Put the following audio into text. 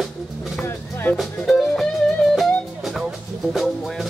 You guys plan on doing No plans.